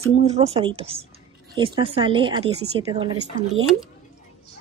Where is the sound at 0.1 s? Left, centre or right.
Right.